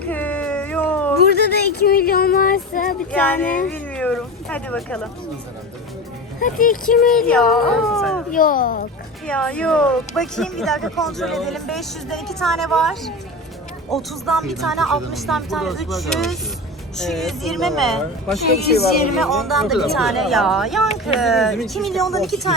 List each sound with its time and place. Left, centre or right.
0.0 s a sound: centre
1.2 s a sound: left
3.1 s speech: centre
6.4 s speech: left
7.1 s speech: centre
8.3 s speech: left
9.2 s speech: centre